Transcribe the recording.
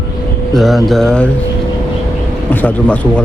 Yan guys. Masyado masukal.